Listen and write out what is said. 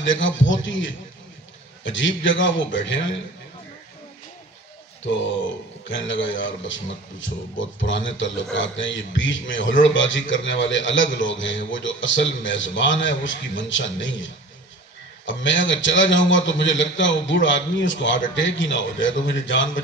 देखा बहुत ही अजीब जगह वो बैठे हैं। तो कहने लगा यार बस मत पूछो, बहुत पुराने ताल्लुकात हैं, ये बीच में हुल्लड़बाजी करने वाले अलग लोग हैं, वो जो असल मेज़बान है उसकी मंशा नहीं है। अब मैं अगर चला जाऊंगा तो मुझे लगता है वो बूढ़ा आदमी, उसको हार्ट अटैक ही ना हो जाए, तो मुझे जान।